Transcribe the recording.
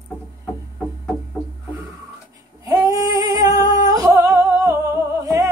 Hey, oh, hey.